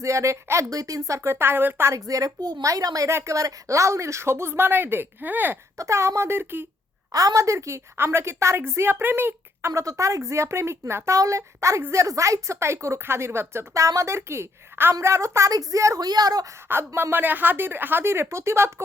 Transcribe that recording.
জিয়ারে 1 2 3 4 করে তারেক জিয়ারে পু মাইরা মাইরা একেবারে লাল নীল সবুজ বানাই দেখ। হ্যাঁ, তাতে আমাদের কি? আমাদের কি? আমরা কি তারেক জিয়া প্রেমিক? আমরা তো তারেক জিয়া প্রেমিক না। তাহলে তারেক জিয়ার যা ইচ্ছা তাই করুক হাদির বাচ্চা, তাতে আমাদের কি? আমরা আরো তারেক জিয়ার হইয়া আরো মানে হাদিরে প্রতিবাদ।